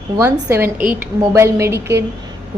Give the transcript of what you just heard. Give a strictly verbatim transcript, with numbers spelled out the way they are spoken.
One seven eight mobile medical.